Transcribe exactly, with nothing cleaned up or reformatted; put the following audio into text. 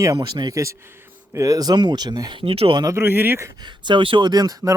Немощне якесь е, замучене. Нічого, на другий рік це ось один.